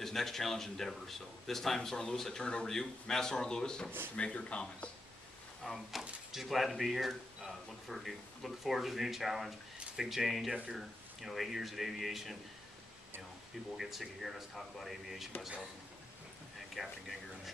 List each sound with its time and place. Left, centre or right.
0.0 s speech: centre; by 4.9 s left
5.6 s speech: centre
13.7 s speech: centre
16.7 s speech: centre